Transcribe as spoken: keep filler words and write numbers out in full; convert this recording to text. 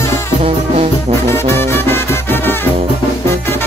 (no speech)